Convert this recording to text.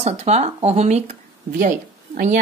અથવા ઓહમિક વ્યય. અહીંયા.